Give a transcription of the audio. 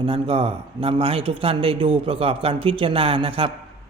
นั้นก็นำมาให้ทุกท่านได้ดูประกอบการพิจารณานะครับ